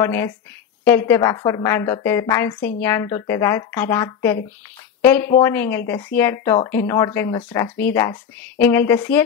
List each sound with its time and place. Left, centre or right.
0.0 s speech: centre